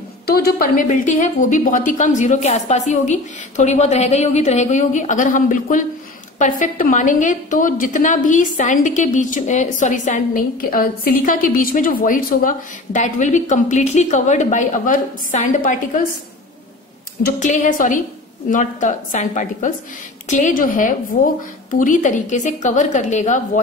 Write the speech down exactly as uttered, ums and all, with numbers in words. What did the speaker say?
तो जो परमेबिलिटी है वो भी बहुत ही कम, जीरो के आसपास ही होगी, थोड़ी बहुत रह गई होगी तो रह गई होगी। अगर हम बिल्कुल परफेक्ट मानेंगे तो जितना भी सैंड के बीच में, सॉरी सैंड नहीं, सिलिका के बीच में जो वॉइड्स होगा that will be completely covered by our sand particles. जो क्ले है, sorry not the sand particles, clay जो है वो पूरी तरीके से कवर कर लेगा।